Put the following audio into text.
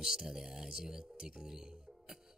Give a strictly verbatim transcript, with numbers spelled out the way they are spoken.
舌で味わってくれ。